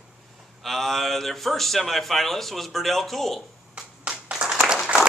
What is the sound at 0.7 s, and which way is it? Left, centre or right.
A man's voice, centre.